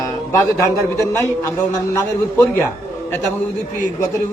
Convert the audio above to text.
বাজে ধান্দার ভিতর নাই, আমরা ওনার নামের উপর পড়িয়া এটা আমাকে যদি গত।